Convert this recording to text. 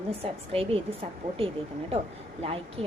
ഒന്ന് സബ്സ്ക്രൈബ് ചെയ്ത് സപ്പോർട്ട് ചെയ്തേക്കണം കേട്ടോ. ലൈക്ക്.